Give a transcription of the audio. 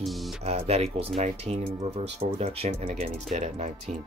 That equals 19 in reverse full reduction, and again, he's dead at 19.